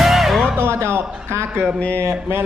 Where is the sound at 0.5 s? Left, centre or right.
Right.